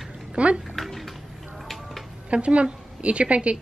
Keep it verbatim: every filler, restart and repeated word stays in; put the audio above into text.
Come on. Come to mom. Eat your pancake.